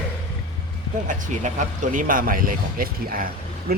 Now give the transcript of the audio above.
เครื่องอัดฉีดนะครับ ตัวนี้มาใหม่เลยของ STR รุ่น